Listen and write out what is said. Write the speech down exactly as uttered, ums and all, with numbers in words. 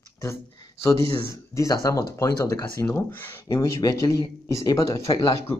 So this is these are some of the points of the casino in which we actually is able to attract large groups.